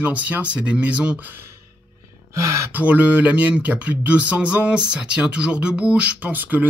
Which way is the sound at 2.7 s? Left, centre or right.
Right.